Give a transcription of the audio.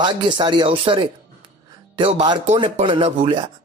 ભાગ્યશાળી અવસરે તેઓ બાળકોને પણ ન ભૂલ્યા.